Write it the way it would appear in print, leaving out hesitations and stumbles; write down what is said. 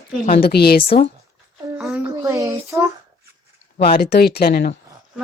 అందుకు యేసు వారితో ఇట్లనెను.